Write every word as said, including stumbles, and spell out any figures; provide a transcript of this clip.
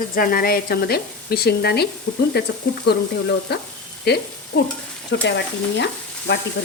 जाणार आहे याच्यामध्ये मी शेंगदाणे कुटून त्याचं कूट करून ठेवलं होतं, ते कूट छोट्या वाटीनी या वाटीभर.